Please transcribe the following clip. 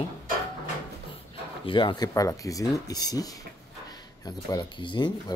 Je vais entrer par la cuisine ici. Entrer par la cuisine. Voilà.